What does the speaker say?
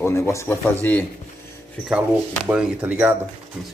O negócio que vai fazer ficar louco o bang, tá ligado? Não sei.